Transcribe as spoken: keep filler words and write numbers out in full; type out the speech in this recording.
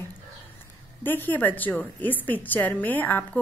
देखिए बच्चों, इस पिक्चर में आपको।